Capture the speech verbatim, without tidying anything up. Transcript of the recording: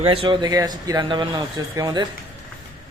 Guys, চলো দেখে আসি কি রান্না বান্না হচ্ছে আজকে আমাদের।